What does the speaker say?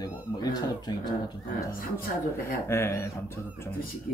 되고 뭐 1차 접종, 2차 접종, 3차 접종. 3차도 해야 돼. 예, 3차 접종. 두 시기.